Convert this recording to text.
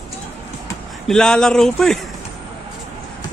Nilalaro pa eh.